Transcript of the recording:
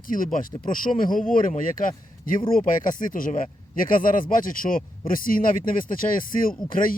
Хотіли бачити. Про що ми говоримо? Яка Європа, яка сито живе, яка зараз бачить, що Росії навіть не вистачає сил Україні.